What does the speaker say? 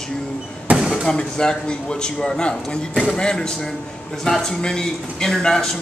You to become exactly what you are now. When you think of Anderson, there's not too many international.